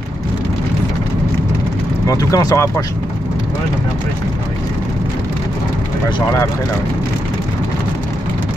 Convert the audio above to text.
Mais en tout cas, on s'en rapproche. Ouais, non, mais après, je vais m'arrêter. Ouais, genre là, après, là. Ouais.